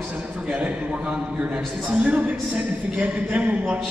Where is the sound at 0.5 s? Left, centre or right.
Right.